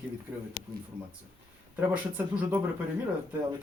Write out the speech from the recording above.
Відкрили таку інформацію. Треба ще це дуже добре перевірити, але.